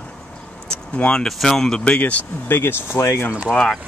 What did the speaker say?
Wanted to film the biggest flag on the block.